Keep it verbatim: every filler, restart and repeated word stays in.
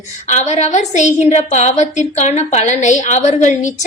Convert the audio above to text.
அவரவர் செய்கின்ற பாவத்திற்கான பலனை அவர்கள் நிச்ச.